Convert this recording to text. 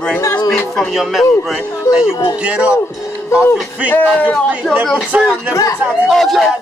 Speak from your membrane, and you will get up off your feet, off your feet. Never time, never time to Off your